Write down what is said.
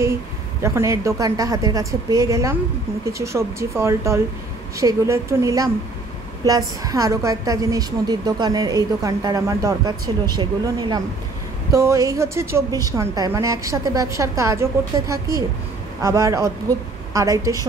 যখন এর দোকানটা হাতের কাছে পেয়ে গেলাম, কিছু সবজি ফল টল সেগুলো একটু নিলাম, প্লাস আরও কয়েকটা জিনিস মুদির দোকানের এই দোকানটার আমার দরকার ছিল সেগুলো নিলাম। তো এই হচ্ছে 24 ঘন্টায়, মানে একসাথে ব্যবসার কাজও করতে থাকি, আবার অদ্ভুত 2:30-র।